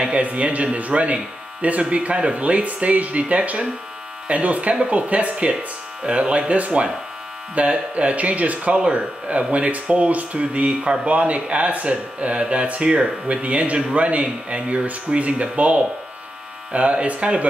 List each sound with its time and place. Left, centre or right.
0.0 s speech: right